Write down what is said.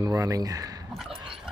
Running.